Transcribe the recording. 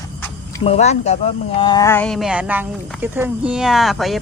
มื้อวานก็บ่เมื่อยแม่นั่งอยู่เทิงเฮียพ่อใหญ่